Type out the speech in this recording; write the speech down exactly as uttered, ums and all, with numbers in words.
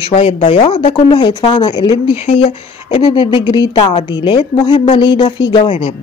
شوية ضياع. ده كله هيدفعنا للنهاية إننا نجري تعديلات مهمة لينا في جوانبنا.